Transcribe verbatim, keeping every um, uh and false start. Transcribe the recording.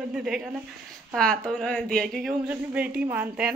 देखा ना, हाँ, तो उन्होंने दिया क्योंकि वो मुझे अपनी बेटी मानते हैं।